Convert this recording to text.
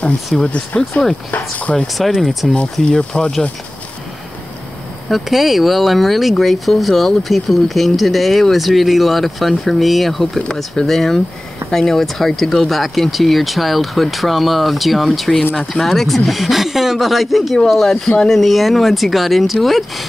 And see what this looks like. It's quite exciting. It's a multi-year project. Okay, well, I'm really grateful to all the people who came today. It was really a lot of fun for me. I hope it was for them. I know it's hard to go back into your childhood trauma of geometry and mathematics, but I think you all had fun in the end once you got into it.